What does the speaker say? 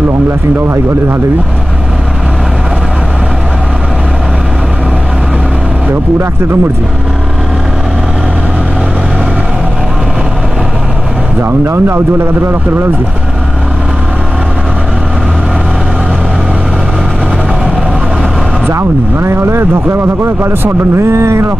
Long lasting ଦେବ ଭାଇ କହିଲେ ଯାହାହେଲେ ବି। ଦେଖ, ପୁରା ଆକ୍ସିଲେଟର ମୋଡ଼ିଛି, ଯାଉନ ଯାଉନ ଯାଉଛି ବୋଲେ ଏକାଥରେ ରକେଟ୍ ଭଳିଆ ଯାଉଛି। ଯାଉନି ମାନେ ଗଲେ ଧକ୍କା ଧକ୍କା କୁଆଡ଼େ ସଡନ୍।